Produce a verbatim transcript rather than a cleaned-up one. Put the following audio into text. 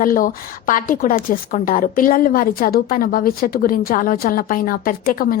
లో పార్టీ కూడా చేసుకుంటారు. పిల్లలు వారి చదువు పైన, భవిష్యత్తు గురించి ఆలోచనలపైన ప్రత్యేకమైన.